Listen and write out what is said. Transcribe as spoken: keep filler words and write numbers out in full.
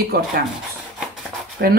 Y cortamos. Pero no.